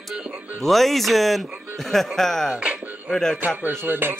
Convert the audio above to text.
Blazing! Or the cockroach next.